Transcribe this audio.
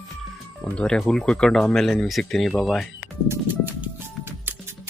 ಒಂದುವರೆ ಹುಲ್ಲು ಕುಯ್ಕೊಂಡು ಆಮೇಲೆ ನಿಮಗೆ ಸಿಗ್ತೀನಿ. ಬಾಯ್.